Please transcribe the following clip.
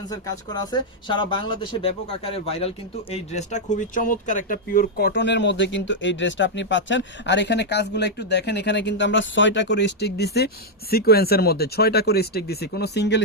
কাজ করা আছে। সারা বাংলাদেশে ব্যাপক আকারে ভাইরাল কিন্তু এই ড্রেসটা। খুবই চমৎকার একটা পিওর কটনের মধ্যে কিন্তু এই ড্রেসটা আপনি পাচ্ছেন। আর এখানে কাজগুলো একটু দেখেন, এখানে কিন্তু আমরা 6টা করে স্টিক দিছি সিকোয়েন্সের মধ্যে, 6টা করে স্টিক দিছি, কোনো সিঙ্গেল।